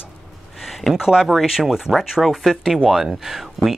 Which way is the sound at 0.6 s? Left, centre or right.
Centre.